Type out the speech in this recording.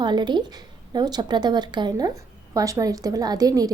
Already ನಾವು ಚಪ್ರದ ಅವರೆಕಾಯಿನ wash ಮಾಡಿರ್ತೇವಲ್ಲ, ಅದೇ ನೀರು.